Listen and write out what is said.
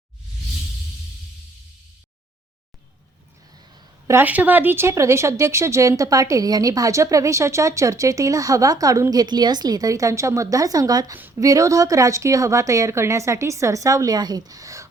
राष्ट्रवादीचे प्रदेशाध्यक्ष जयंत पाटील यांनी भाजप प्रवेशाच्या चर्चेतील हवा काढून घेतली असली तरी त्यांच्या मतदारसंघात विरोधक राजकीय हवा तयार करण्यासाठी सरसावले आहेत.